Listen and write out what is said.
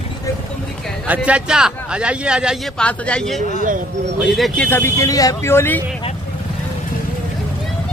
अच्छा अच्छा, आ जाइए आ जाइए, पास आ जाइए। और ये देखिए सभी के लिए हैप्पी होली।